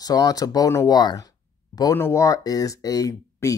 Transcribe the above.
So on to Beau Noir. Beau Noir is a B.